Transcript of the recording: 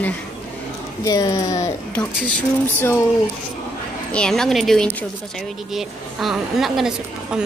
the doctor's room. So yeah, I'm not gonna do intro because I already did. I'm not gonna.